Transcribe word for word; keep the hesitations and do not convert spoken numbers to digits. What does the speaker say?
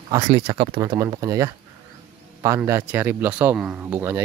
Asli cakep teman-teman pokoknya ya. Panda Cherry Blossom bunganya.